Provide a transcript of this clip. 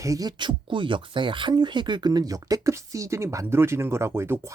세계 축구 역사의 한 획을 긋는 역대급 시즌이 만들어지는 거라고 해도.